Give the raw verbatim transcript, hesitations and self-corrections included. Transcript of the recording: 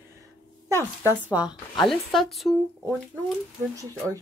Ja, das war alles dazu und nun wünsche ich euch